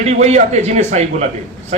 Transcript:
वही आते जिन्हें साई बुलाते.